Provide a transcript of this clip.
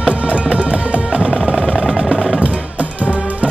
(no speech)